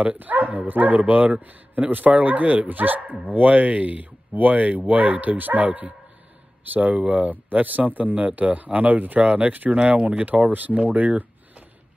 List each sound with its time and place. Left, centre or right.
0.2 s speech: right